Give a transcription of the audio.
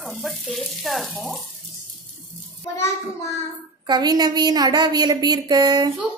ரொம்ப டேஸ்டா இருக்கும். கவி நவீன், அடை அவியல் எப்படி இருக்கு?